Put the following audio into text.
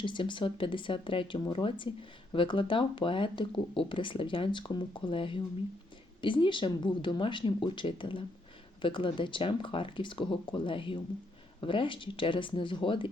1753 році викладав поетику у Преслав'янському колегіумі. Пізніше був домашнім учителем, викладачем Харківського колегіуму. Врешті, через незгоди.